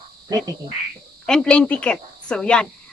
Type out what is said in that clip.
Plane ticket. And plane ticket. So, yan.